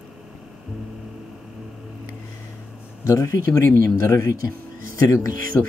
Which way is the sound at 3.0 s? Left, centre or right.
Left.